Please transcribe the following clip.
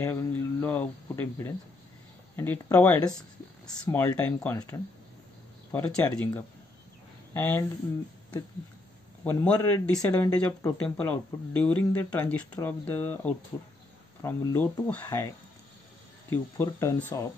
Have low output impedance, and it provides small time constant for charging up. And one more disadvantage of Totempole output, during the transistor of the output from low to high, Q4 turns off.